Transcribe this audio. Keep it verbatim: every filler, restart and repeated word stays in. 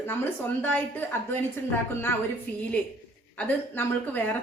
നമ്മൾ സ്വന്തമായിട്ട് അധ്വാനിച്ചുണ്ടാക്കുന്ന ഒരു ഫീല് അത് നമ്മൾക്ക് വേറെ.